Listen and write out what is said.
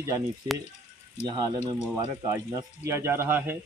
जानिब से यहाँ अलम मुबारक आज नस्ब किया जा रहा है।